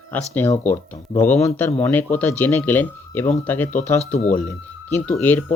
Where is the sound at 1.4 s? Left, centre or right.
Centre.